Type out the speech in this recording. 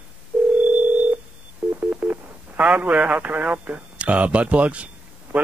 Hardware, how can I help you? Butt plugs? What?